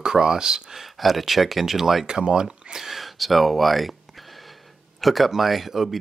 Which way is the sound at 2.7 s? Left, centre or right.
Centre.